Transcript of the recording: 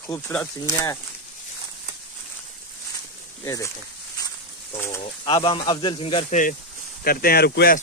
खूबसूरत सीन है, ये देखें। तो अब हम अफजल सिंगर से करते हैं रिक्वेस्ट।